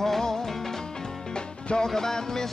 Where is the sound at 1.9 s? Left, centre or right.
Centre.